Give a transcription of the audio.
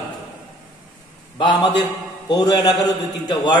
বা আমাদের পৌর এলাকারও 2-3টা ওয়ার্ড।